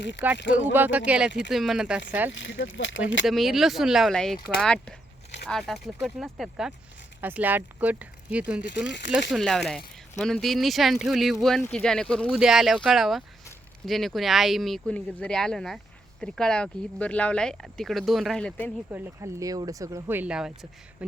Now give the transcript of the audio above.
ही काटकं उभा का केल्यात ही तुम्ही म्हणत असाल, पण इथं मी लसूण लावला एक आठ आठ असलं कट नसतात का, असले आठ कट इथून तिथून लसूण लावलाय. म्हणून ती निशाण ठेवली वन की जेणेकरून उद्या आल्यावर कळावा, जेणे कोणी आई मी कोणी जरी आलं ना तरी कळावं की हितभर लावलाय, तिकडं दोन राहिले ते आणि इकडलं खाल्ले एवढं सगळं होईल लावायचं. म्हणजे.